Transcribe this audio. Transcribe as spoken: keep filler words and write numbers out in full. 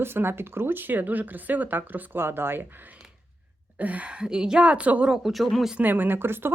Плюс вона підкручує, дуже красиво так розкладає. Я цього року чомусь ними не користувалася.